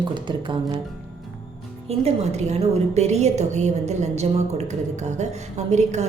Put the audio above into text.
கொடுத்துருக்காங்க. இந்த மாதிரியான ஒரு பெரிய தொகையை வந்து லஞ்சமாக கொடுக்கறதுக்காக அமெரிக்கா.